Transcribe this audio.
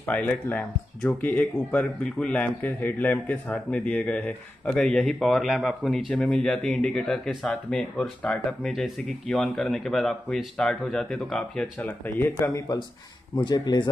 Pilot lamp जो कि एक ऊपर बिल्कुल लैम्प के हेड लैम्प के साथ में दिए गए हैं। अगर यही पावर लैम्प आपको नीचे में मिल जाती है इंडिकेटर के साथ में और स्टार्टअप में जैसे कि की ऑन करने के बाद आपको ये स्टार्ट हो जाते हैं तो काफ़ी अच्छा लगता है। ये कमी पल्स मुझे प्लेजर।